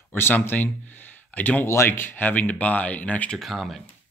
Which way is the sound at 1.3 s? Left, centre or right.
Left.